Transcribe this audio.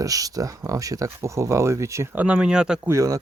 Też te, o, się tak pochowały, wiecie. Ona mnie nie atakuje, ona.